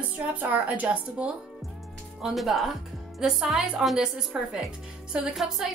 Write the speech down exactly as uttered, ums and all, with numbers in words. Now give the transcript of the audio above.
The straps are adjustable on the back. The size on this is perfect. So the cup size